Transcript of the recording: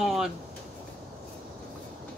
On.